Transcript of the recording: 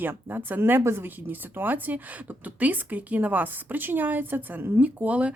Да? Це не безвихідні ситуації, тобто тиск, який на вас спричиняється, це ніколи.